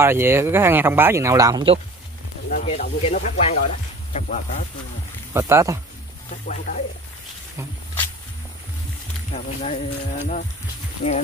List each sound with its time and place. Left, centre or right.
0.0 s speech: centre
2.5 s speech: left
5.3 s speech: centre
6.4 s speech: left
9.3 s speech: left